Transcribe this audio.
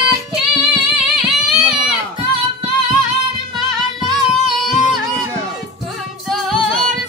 তোমার মালা।